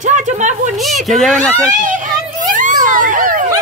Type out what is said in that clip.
Muchacho más bonito. Que lleven la selfie.